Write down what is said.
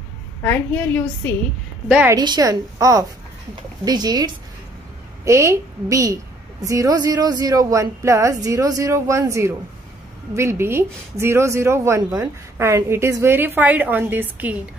And here you see the addition of digits A B 0001 plus 0010 will be 0011, and it is verified on this kit.